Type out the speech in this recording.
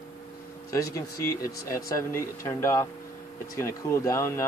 So as you can see, it's at 70, it turned off. It's going to cool down now.